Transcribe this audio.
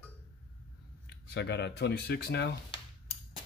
So I got a 26 now.